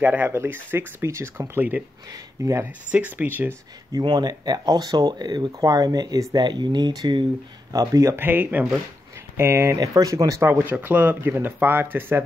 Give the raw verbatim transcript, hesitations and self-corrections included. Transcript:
Got to have at least six speeches completed. You got six speeches. You want to also, a requirement is that you need to uh, be a paid member. And at first, you're gonna start with your club, giving the five to seven.